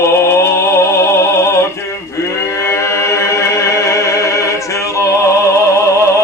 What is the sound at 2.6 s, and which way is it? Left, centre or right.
Music, left.